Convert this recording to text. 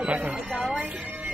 Mắc.